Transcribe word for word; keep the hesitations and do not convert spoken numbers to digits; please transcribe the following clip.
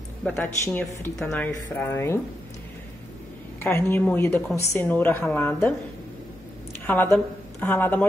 Batatinha frita na air fry. Carninha moída com cenoura ralada. Ralada, ralada.